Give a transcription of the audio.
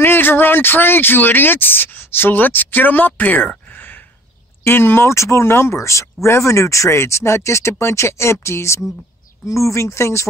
Need to run trains, you idiots! So let's get them up here. In multiple numbers. Revenue trades, not just a bunch of empties moving things.